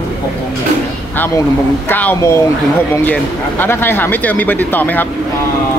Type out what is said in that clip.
6 โมงเย็น 5 โมงถึง9 โมงถึง6 โมงเย็นถ้าใครหาไม่เจอมีเบอร์ติดต่อไหมครับ